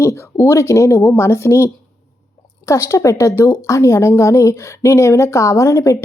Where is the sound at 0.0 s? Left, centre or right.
Left.